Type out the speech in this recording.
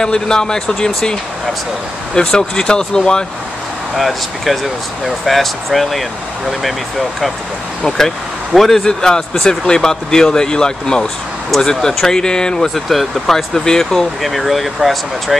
Family to Nyle Maxwell GMC? Absolutely. If so, could you tell us a little why? Just because they were fast and friendly and really made me feel comfortable. Okay. What is it specifically about the deal that you liked the most? Was it the trade-in? Was it the price of the vehicle? They gave me a really good price on my trade.